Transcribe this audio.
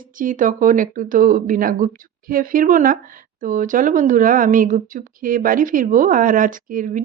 তখন একটু তো বিনা গুপচুপ খেয়ে ফিরবো না। তো চলো বন্ধুরা, আমি গুপচুপ খেয়ে বাড়ি ফিরবো। আর আজকের।